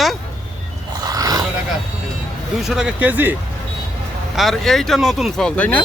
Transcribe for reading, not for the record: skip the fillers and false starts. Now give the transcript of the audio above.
200 টাকা কেজি। আর এইটা নতুন ফল, তাই না?